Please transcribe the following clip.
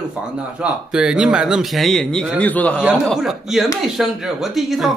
个房呢，是吧？对，你买那么便宜，你肯定做得好。也没不是也没升值，我第一套。